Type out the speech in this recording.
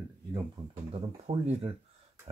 이런 부분들은 폴리를.